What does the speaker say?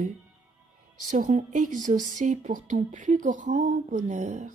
Seront exaucés pour ton plus grand bonheur.